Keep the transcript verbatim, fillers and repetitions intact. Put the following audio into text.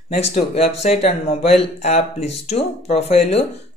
Next website and mobile app list, profile.